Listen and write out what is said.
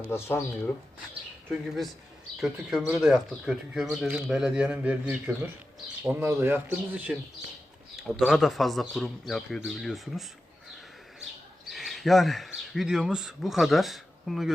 Da sanmıyorum. Çünkü biz kötü kömürü de yaktık. Kötü kömür dedim, belediyenin verdiği kömür. Onları da yaktığımız için o daha da fazla kurum yapıyordu biliyorsunuz. Yani videomuz bu kadar. Bunu